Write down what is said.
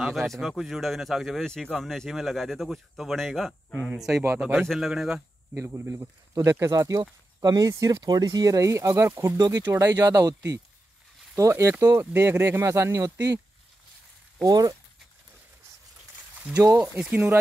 अगर इसका कुछ जुड़ा भी ना साग जब इसी का हमने इसी में लगा दिया तो कुछ तो बनेगा। सही बात है भाई, लगने का। बिल्कुल बिल्कुल। तो देखे साथियों, कमी सिर्फ थोड़ी सी ये रही, अगर खुड्डों की चौड़ाई ज़्यादा होती तो एक तो देख रेख में आसानी होती, और जो इसकी नूराई।